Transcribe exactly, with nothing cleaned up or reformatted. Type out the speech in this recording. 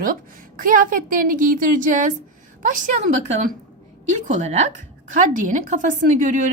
Kıyafetlerini giydireceğiz. Başlayalım bakalım. İlk olarak Kadriye'nin kafasını görüyorum.